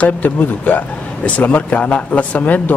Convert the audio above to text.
Qaybta Muduga, islamarkaana la sameyn.